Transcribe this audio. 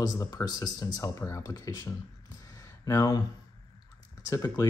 As the PersistenceHelper application. Now, typically